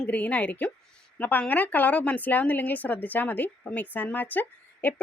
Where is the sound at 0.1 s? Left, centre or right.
Left.